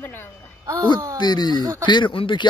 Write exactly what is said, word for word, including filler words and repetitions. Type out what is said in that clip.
बनाऊंगा। ओ तेरी, फिर उन पे क्या?